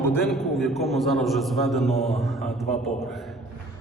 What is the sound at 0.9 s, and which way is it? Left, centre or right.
Speech, centre.